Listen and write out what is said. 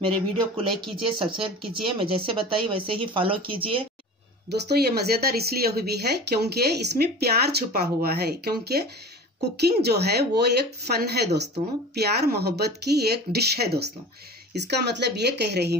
मेरे वीडियो को लाइक कीजिए, सब्सक्राइब कीजिए, मैं जैसे बताई वैसे ही फॉलो कीजिए। दोस्तों ये मज़ेदार इसलिए हुई है क्योंकि इसमें प्यार छुपा हुआ है, क्योंकि कुकिंग जो है वो एक फ़न है दोस्तों, प्यार मोहब्बत की एक डिश है दोस्तों। इसका मतलब ये कह रही।